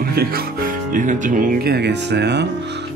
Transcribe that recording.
이거 얘는 좀 옮겨야겠어요.